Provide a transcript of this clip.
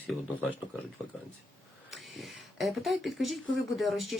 Всі однозначно кажуть вакансії. Питають, підкажіть, коли буде розчищення.